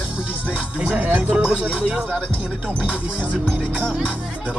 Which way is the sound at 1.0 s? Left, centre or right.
Right.